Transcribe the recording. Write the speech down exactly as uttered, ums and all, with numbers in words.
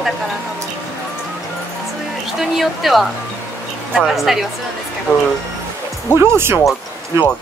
だから多分そういう人によっては流したりはするんですけど、はい、ご両親はには。